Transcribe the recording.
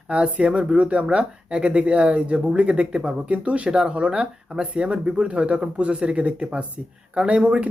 সিএমের বিরুদ্ধে আমরা একে যে বুবলিকে দেখতে পারবো, কিন্তু সেটা আর হলো না। আমরা সিএমের বিপরীত হয়তো এখন পূজা চেরিকে দেখতে পাচ্ছি, কারণ এই মুভির।